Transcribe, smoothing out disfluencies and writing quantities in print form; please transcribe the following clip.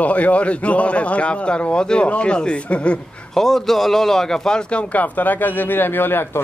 یار جانت، کفتر وادی واقعی. خب لالا، اگه فرض کنم کفترک از میرم یال یک.